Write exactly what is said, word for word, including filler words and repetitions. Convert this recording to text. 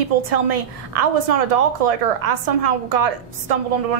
People tell me I was not a doll collector. I somehow got stumbled onto one.